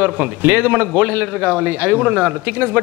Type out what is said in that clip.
వరకు ఉంది. లేదు మనకు గోల్డ్ హైలైటర్ కావాలి, అవి కూడా ఉన్నాయి. దాంట్లో థిక్నెస్.